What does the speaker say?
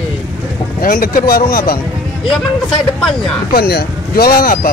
Yang deket warung abang? Iya, emang saya depannya. Depannya. Jualan apa?